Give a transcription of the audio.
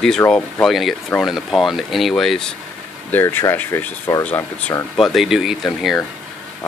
These are all probably going to get thrown in the pond anyways. They're trash fish as far as I'm concerned, but they do eat them here.